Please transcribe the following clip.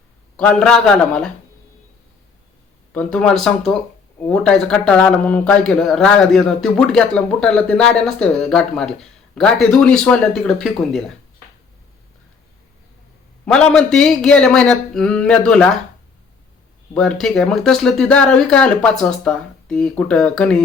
काल राग आला मला, पण तुम्हाला सांगतो, उठायचा कंटाळा आला म्हणून काय केलं, रागात गेलं, ते बूट घेतला, बुटाला ते नाड्या नसते गाठ मारले, गाठी दोन्ही सोडल्या, तिकडे फेकून दिला. मला म्हणती गेल्या महिन्यात म्या धुला. बरं ठीक आहे, मग तसलं ती दारावी काय आलं 5 वाजता, ती कुठं कणी.